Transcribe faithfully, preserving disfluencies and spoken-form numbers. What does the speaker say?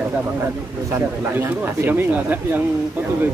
Merupakan pesan pulangnya hasil Kami nggak ada yang foto.